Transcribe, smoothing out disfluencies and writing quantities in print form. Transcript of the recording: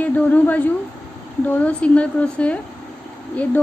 ये दोनों बाजू दो दो सिंगल क्रोशे, ये दो।